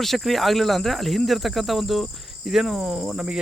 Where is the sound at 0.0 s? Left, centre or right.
Centre.